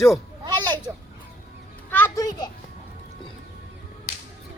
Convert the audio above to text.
જો. હે, લઈ જો, હાથ ધોઈ દે.